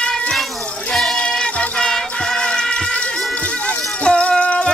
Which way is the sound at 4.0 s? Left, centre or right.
Centre.